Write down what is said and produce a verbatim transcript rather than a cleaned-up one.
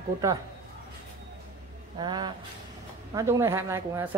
Cụt rồi. À, nói chung là hẻm này cũng.